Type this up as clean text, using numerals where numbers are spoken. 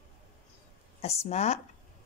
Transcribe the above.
أسماء.